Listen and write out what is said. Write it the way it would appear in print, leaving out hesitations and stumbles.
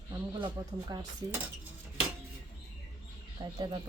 আমগুলো প্রথম কাটছি, কাটতে তারপর।